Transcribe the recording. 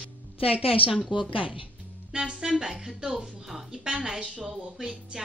再盖上锅盖。那300克豆腐哈，一般来说我会加。